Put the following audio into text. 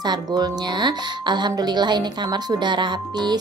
Sargolnya. Alhamdulillah ini kamar sudah rapi.